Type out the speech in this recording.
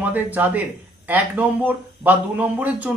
তোমাদের যাদের 1 নম্বর বা 2 নম্বরের জন্য।